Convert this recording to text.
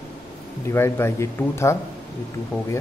Divide by ये 2 था, ये 2 हो गया।